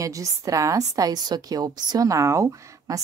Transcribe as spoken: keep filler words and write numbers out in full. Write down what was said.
De strass, tá? Isso aqui é opcional, mas